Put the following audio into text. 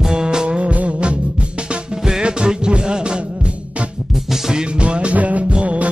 Amor, vete ya, si no hay amor.